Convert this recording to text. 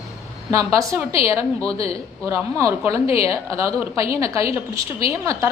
நான் பஸ்ஸை விட்டு இறங்கும்போது ஒரு அம்மா ஒரு குழந்தைய, அதாவது ஒரு பையனை கையில் பிடிச்சிட்டு வேகமாக தர.